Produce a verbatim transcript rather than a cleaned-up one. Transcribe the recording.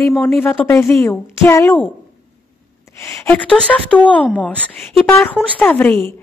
Μονή Βατοπεδίου και αλλού. Εκτός αυτού όμως υπάρχουν σταυροί.